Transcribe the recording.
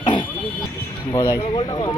Gadai.